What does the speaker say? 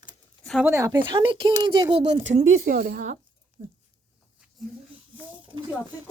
4번에 앞에 3의 K제곱은 등비수열의 합. 공식 앞에.